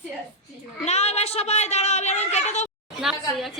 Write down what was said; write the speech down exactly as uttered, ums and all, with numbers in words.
না, এবার সবাই দাঁড়াও, আমি এরকম কেটে দেবো। না, ঠিক আছে।